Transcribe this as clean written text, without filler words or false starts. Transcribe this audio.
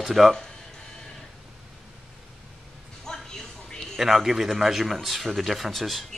It up, and I'll give you the measurements for the differences.